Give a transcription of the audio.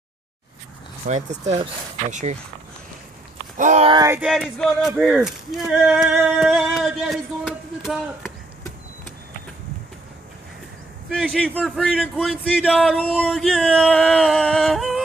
Plant the steps. Make sure. All right, Daddy's going up here. Yeah, Daddy's going up to the top. Fishing for Freedom Quincy.org. Yeah.